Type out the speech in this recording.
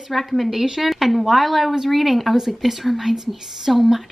Recommendation, and while I was reading, I was like, this reminds me so much.